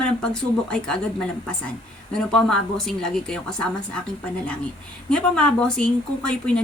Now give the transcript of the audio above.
Ang pagsubok ay kaagad malampasan. Ganun po mga bossing, lagi kayong kasama sa aking panalangin. Ngayon po mga bossing, kung kayo po'y